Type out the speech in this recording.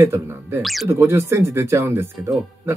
ートルなんで、ちょっと50センチ出ちゃうんですけど、